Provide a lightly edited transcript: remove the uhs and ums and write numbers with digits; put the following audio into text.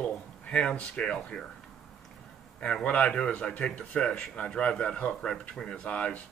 Hand scale here. And what I do is I take the fish and I drive that hook right between his eyes.